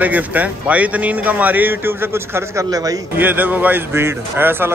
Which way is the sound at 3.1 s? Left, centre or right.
Right.